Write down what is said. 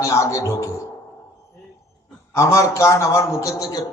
আগে ঢোকে। আমার কান আমার মুখের থেকে।